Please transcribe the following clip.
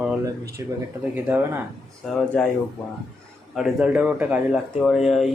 হলে মিষ্টির প্যাকেটটা তো খেতে হবে না, তারপর যাই হোক বাড়া। আর রেজাল্টটারও একটা কাজে লাগতে পারে।